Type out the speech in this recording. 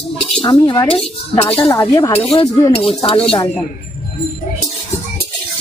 আমি এবারে ডালটা লাভিয়ে ভালো করে ধুয়ে নেবো, চাল ও ডালটা।